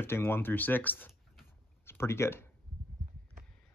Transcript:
Shifting 1 through 6th, it's pretty good.